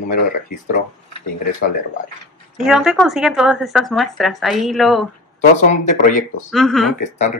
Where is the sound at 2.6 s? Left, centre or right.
Centre.